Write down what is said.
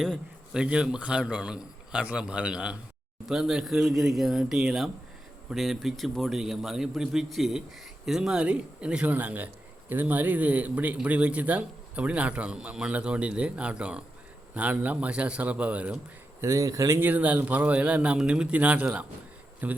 வச்சு காட்டணும். காட்டுறேன் பாருங்கள். இப்போ இந்த கீழுக்கு இருக்கிற நட்டியெல்லாம் இப்படி பிச்சு போட்டிருக்கேன் பாருங்கள். இப்படி பிச்சு இது மாதிரி என்ன சொன்னாங்க, இது மாதிரி இது இப்படி இப்படி வச்சு தான் அப்படி நாட்டணும். மண்ணை தோண்டிட்டு நாட்டணும். நாட்டினா மசா சிறப்பாக வரும். இது கிழிஞ்சிருந்தாலும் பரவாயில்லை, நாம் நிமித்தி நாட்டலாம். நிமித்தி.